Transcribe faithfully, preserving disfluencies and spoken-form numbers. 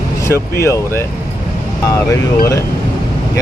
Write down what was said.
ಶಫಿ ಅವರೇ, ರವಿ ಅವರೇ.